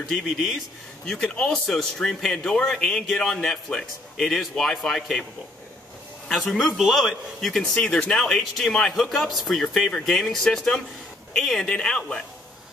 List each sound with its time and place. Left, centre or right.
0.1 s speech: centre
1.0 s speech: centre
6.2 s speech: centre